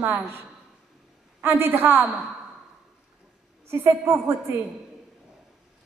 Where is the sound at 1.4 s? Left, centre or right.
Right.